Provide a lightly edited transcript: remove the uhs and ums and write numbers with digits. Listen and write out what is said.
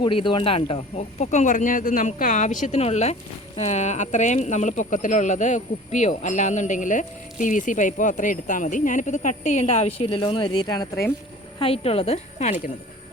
കൂടിയതുകൊണ്ടാണ് കേട്ടോ. പൊക്കം കുറഞ്ഞത് നമുക്ക് ആവശ്യത്തിനുള്ള അത്രയും നമ്മൾ പൊക്കത്തിലുള്ളത് കുപ്പിയോ അല്ലാന്നുണ്ടെങ്കിൽ PVC പൈപ്പോ അത്രയും എടുത്താൽ മതി. ഞാനിപ്പോൾ ഇത് കട്ട് ചെയ്യേണ്ട ആവശ്യമില്ലല്ലോ എന്ന് കരുതിയിട്ടാണ് ഇത്രയും ഹൈറ്റുള്ളത് കാണിക്കുന്നത്.